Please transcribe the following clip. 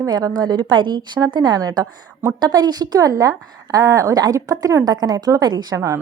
വേറെ ഒന്നുമല്ല, ഒരു പരീക്ഷണത്തിനാണ് കേട്ടോ. മുട്ട പരീക്ഷിക്കുമല്ല, ഒരു അരിപ്പത്തിരി ഉണ്ടാക്കാനായിട്ടുള്ള പരീക്ഷണമാണ്.